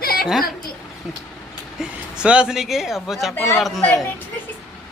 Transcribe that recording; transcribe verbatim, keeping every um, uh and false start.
ఆ? సుహాసినికి అబ్బో చప్పలు పడుతుంది.